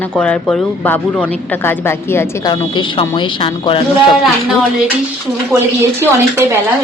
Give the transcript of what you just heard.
করার পরেও বাবুর অনেকটা কাজ বাকি আছে, কারণ ওকে সময়ে স্নান করানো। রান্না অলরেডি শুরু করে দিয়েছি, অনেকটাই বেলা।